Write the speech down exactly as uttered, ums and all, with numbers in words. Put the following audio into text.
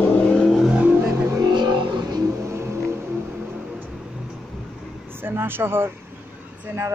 দেখেন সেনা শহর, সেনা।